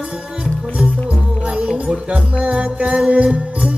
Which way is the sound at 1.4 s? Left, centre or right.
Right.